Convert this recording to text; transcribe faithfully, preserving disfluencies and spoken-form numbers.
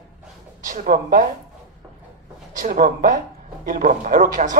칠 번 발, 칠 번 발, 일 번 발. 이렇게 한.